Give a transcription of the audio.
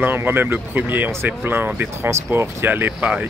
Moi-même le premier, on s'est plaint des transports qui allaient pas.